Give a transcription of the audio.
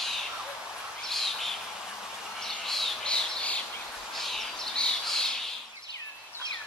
(no speech)